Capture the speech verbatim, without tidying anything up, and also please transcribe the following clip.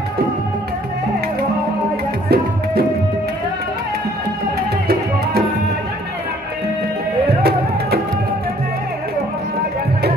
(no speech)